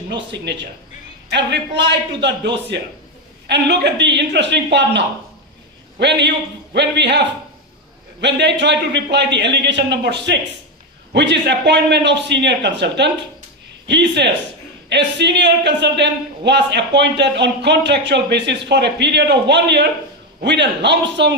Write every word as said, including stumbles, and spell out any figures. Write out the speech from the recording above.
No signature. A reply to the dossier. And look at the interesting part now. When he, when we have, when they try to reply the allegation number six, which is appointment of senior consultant, he says, a senior consultant was appointed on contractual basis for a period of one year with a lump sum.